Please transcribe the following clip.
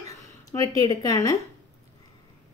വെട്ടിയെടുക്കുകയാണ്.